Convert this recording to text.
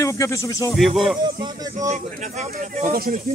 Λίγο πιο πίσω, πίσω. Λίγο.